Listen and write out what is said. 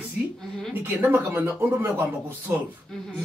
Nĩ kenda makamanya ũndũ mekwamba kũsolve.